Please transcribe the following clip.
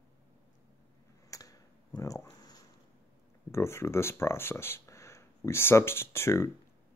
Well, go through this process. We substitute.